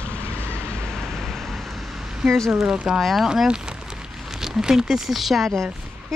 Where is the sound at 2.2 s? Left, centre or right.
Centre.